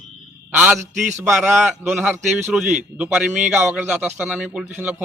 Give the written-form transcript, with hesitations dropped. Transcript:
आज 30/12/2023 रोजी दुपारी मी गावाकडे जात असताना मी पोलीस स्टेशनला फोन.